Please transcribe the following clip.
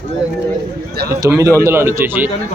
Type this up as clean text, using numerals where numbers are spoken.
900 వచ్చేసి.